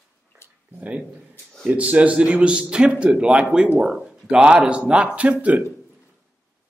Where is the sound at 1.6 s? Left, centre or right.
Right.